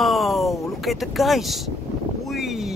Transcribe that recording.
Wow, look at the guys. Wih.